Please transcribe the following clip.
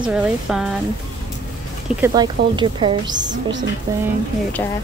It's really fun. You could like hold your purse or something, your jacket.